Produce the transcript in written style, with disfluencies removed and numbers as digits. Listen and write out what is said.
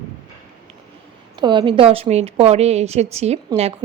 তো আমি 10 মিনিট পরে এসেছি। এখন।